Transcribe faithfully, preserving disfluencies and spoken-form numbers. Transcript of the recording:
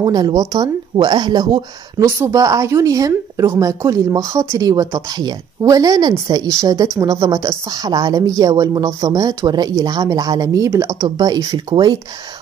الوطن وأهله نصب أعينهم رغم كل المخاطر والتضحيات. ولا ننسى إشادة منظمة الصحة العالمية والمنظمات والرأي العام العالمي بالأطباء في الكويت.